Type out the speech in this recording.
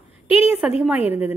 TDS அதிகமாக இருந்தது.